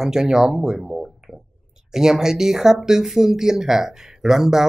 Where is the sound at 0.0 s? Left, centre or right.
Centre.